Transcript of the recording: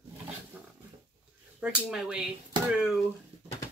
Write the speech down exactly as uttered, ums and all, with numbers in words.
Um, working my way through.